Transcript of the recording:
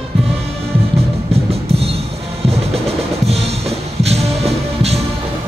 (no speech)